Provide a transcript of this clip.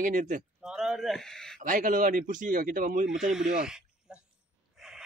நிறுத்து. வாய்க்கால் நீ புடிச்சி கிட்ட முத்தணி முடிவா.